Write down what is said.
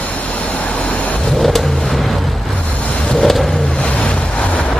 (no speech)